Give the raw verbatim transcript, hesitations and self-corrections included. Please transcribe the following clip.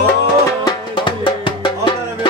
Aferin.